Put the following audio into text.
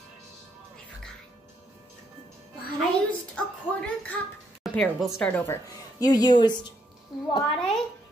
I forgot. I used a quarter cup. Here, we'll start over. You used water.